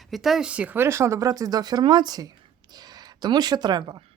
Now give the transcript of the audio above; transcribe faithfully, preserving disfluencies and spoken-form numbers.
Вітаю всіх! Вирішила добратися до афірмацій, тому що треба.